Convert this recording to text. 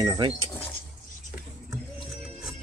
I think.